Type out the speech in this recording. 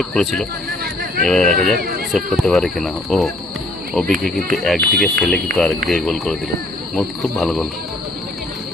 করেছিল, এবারে দেখা যাক সেভ করতে পারে কিনা। ও অভিকে কিন্তু একদিকে ফেলে কিন্তু আরেকদিকে গোল করে দিল। খুব ভালো গোল।